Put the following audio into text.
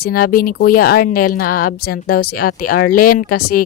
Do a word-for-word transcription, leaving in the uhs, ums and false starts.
Sinabi ni Kuya Arnel na absent daw si Ate Arlene kasi.